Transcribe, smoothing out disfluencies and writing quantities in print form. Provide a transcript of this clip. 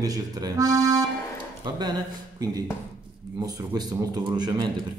Invece il 3. Va bene? Quindi vi mostro questo molto velocemente perché